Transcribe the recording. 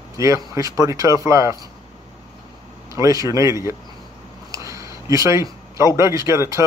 Yeah, it's a pretty tough life. Unless you're an idiot. You see, old Dougie's got a tough